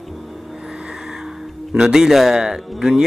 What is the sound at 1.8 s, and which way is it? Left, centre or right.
Speech, centre.